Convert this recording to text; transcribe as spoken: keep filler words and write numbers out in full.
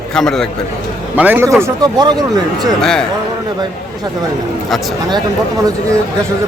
খামারে রাখবেন, মানে এগুলো তো বছর তো বড় গরু নেই, বুঝছেন? হ্যাঁ। বড় গরু নেই ভাই, পোষাতে পারি না। আচ্ছা। মানে এখন বর্তমান হচ্ছে কি দেশের যে।